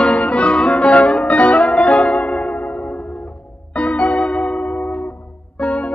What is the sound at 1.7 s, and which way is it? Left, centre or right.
Music, left.